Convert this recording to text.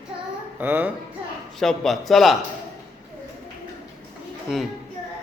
हां, शाब्बास. चला.